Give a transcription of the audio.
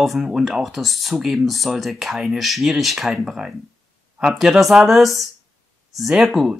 Und auch das Zugeben sollte keine Schwierigkeiten bereiten. Habt ihr das alles? Sehr gut.